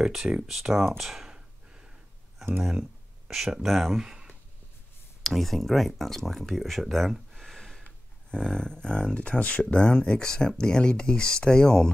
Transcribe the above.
Go to start and then shut down. And you think, great, that's my computer shut down. And it has shut down, except the LEDs stay on.